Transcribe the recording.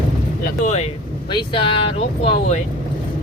એટલે હોય પૈસા રોકવા હોય.